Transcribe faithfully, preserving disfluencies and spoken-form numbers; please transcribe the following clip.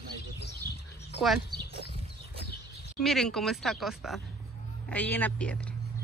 ¿Cuál? Miren cómo está acostada. Ahí en la piedra.